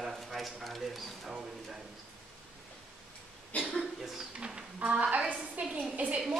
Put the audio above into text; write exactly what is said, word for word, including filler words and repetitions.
Five others are already died. Yes. Uh, I was just thinking, is it more